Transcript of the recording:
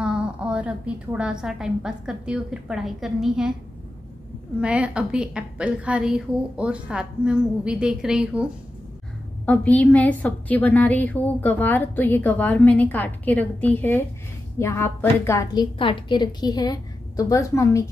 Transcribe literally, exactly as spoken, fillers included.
और अभी थोड़ा सा टाइम पास करती हूँ, फिर पढ़ाई करनी है। मैं अभी एप्पल खा रही हूँ और साथ में मूवी देख रही हूँ। अभी मैं सब्जी बना रही हूँ गवार, तो ये गवार मैंने काट के रख दी है। यहाँ पर गार्लिक काट के रखी है। तो बस मम्मी के।